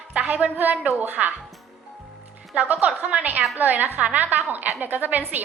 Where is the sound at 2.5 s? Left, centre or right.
Right.